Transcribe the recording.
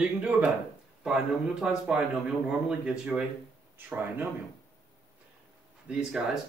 You can do about it. Binomial times binomial normally gives you a trinomial. These guys